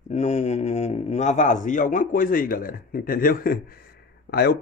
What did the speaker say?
Numa vazia, alguma coisa aí, galera. Entendeu? Aí eu